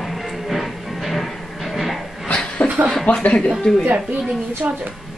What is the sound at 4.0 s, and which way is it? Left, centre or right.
Speech, centre.